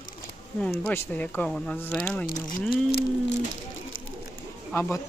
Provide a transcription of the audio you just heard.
Вон, бачите, яка вона з зеленю. А.